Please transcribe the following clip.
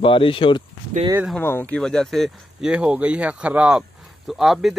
बारिश और तेज़ हवाओं की वजह से ये हो गई है ख़राब। तो आप भी।